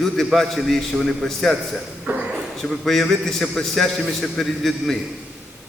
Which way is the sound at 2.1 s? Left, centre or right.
Right.